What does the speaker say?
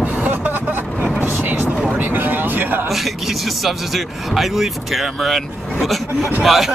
Just change the wording around. Yeah. Like you just substitute. I leave Cameron.